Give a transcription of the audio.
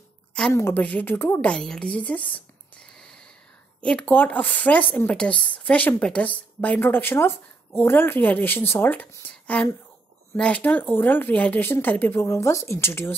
and morbidity due to diarrheal diseases. It got a fresh impetus by introduction of oral rehydration salt, and National Oral Rehydration Therapy Program was introduced.